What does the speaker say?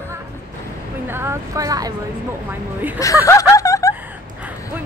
Mình đã quay lại với bộ máy mới.